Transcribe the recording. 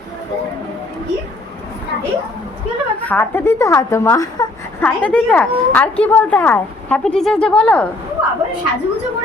কি? এই, কি হলো ব্যাপার? হাতে দিতে হয় তো মা, হাতে দিতে হয়। আর কি বলতে হয়? Happy teachers day বলো। ও আবার সাজুগুজু করে।